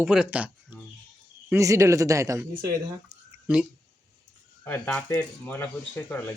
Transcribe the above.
উপরের তা নিচে ডলে তো দেখাইতাম। নিচে দেখা। দাঁতের ময়লা পরিষ্কার করা লাগে।